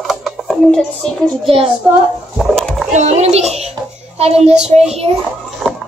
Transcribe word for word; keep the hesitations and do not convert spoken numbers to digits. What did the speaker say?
Into the secret Yeah. spot. Now I'm gonna be having this right here.